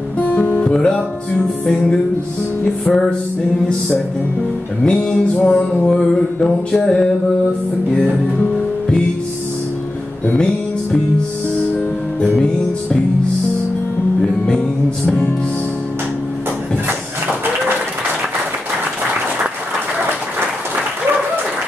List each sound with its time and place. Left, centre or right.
0.2 s music: left
0.7 s music: centre
2.8 s music: centre
4.8 s music: centre
10.2 s music: centre
14.2 s music: centre